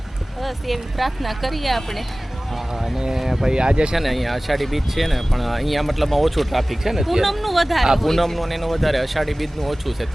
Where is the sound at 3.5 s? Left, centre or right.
Right.